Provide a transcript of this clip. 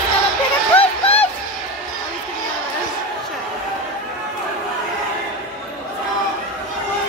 Push, push! Oh, he's getting out of it. Shit.